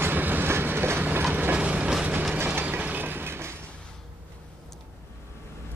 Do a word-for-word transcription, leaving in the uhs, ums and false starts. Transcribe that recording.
(no speech)